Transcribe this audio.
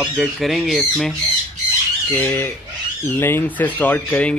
Update करेंगे इसमें कि लेइंग से स्टार्ट करेंगे।